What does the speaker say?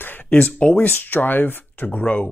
is always strive to grow.